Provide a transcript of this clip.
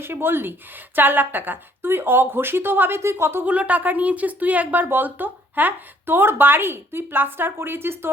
এসে বললি 4 লাখ টাকা, তুই অঘোষিতভাবে তুই কতগুলো টাকা নিয়েছিস তুই একবার বলতো। হ্যাঁ, তোর বাড়ি তুই প্লাস্টার করিয়েছিস, তোর।